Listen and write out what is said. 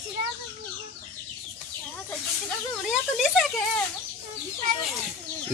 এত লিসে কে?